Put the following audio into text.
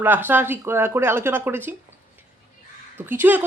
হাসাহাসি করে আলোচনা করেছি। তো কিছু।